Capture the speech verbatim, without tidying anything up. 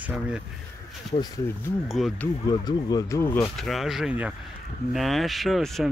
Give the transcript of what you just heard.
Sam je posle dugo, dugo, dugo, dugo traženja našao sam.